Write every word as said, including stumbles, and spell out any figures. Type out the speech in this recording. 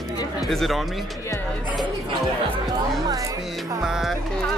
Is it on me? Yes. You spin my head.